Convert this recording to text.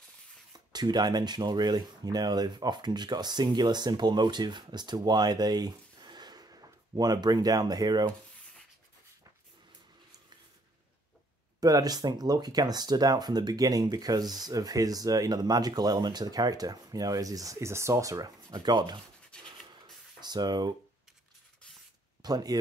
two-dimensional, really. You know, they've often just got a singular, simple motive as to why they want to bring down the hero. But I just think Loki kind of stood out from the beginning because of his, you know, the magical element to the character. You know, he's a sorcerer, a god. So, plenty